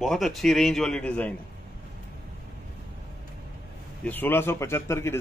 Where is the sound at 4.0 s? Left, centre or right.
Centre.